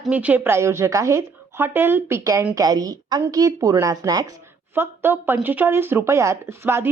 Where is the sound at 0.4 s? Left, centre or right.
Right.